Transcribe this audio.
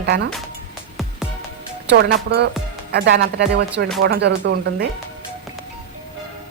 ఉంటాను. చూడనప్పుడు దాని అంతటా అదే వచ్చి వెళ్ళిపోవడం జరుగుతూ ఉంటుంది.